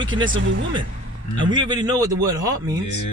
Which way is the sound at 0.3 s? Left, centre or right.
Right.